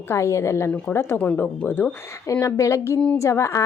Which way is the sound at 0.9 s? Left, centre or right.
Left.